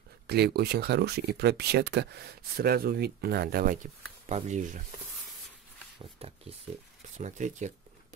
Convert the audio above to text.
Клей очень хороший, и пропечатка сразу видна. Давайте поближе. Вот так, если посмотреть, я.